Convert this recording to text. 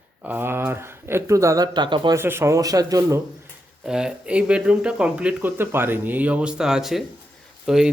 আর একটু দাদার টাকা পয়সার সমস্যার জন্য এই বেডরুমটা কমপ্লিট করতে পারেনি, এই অবস্থা আছে। তো এই।